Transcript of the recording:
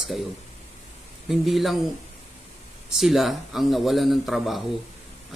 Kayo. Hindi lang sila ang nawala ng trabaho.